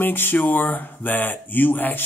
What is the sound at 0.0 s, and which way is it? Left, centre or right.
Speech, left.